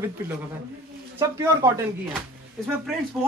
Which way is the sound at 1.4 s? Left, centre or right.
Centre.